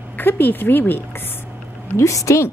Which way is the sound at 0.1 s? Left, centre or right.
Left.